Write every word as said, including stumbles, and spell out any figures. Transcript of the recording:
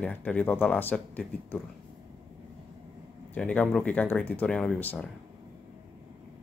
Ya, dari total aset debitur. Jadi ini kan merugikan kreditur yang lebih besar.